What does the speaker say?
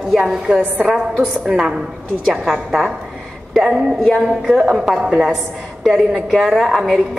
Yang ke-106 di Jakarta dan yang ke-14 dari negara Amerika.